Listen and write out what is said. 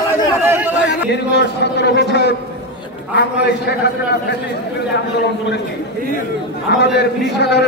দীর্ঘ 17 বছর আমরা এই শেখ হাসিনা ফ্যাসিস্ট বিরোধী আন্দোলন করেছি। আমাদের 20,000-এর।